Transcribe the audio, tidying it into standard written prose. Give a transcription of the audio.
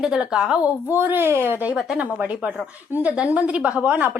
வேண்டுதலுக்காக ஒவ்வொரு தெய்வத்தை நம்ம வழிபடுறோம். இந்த தன்வந்திரி பகவான்.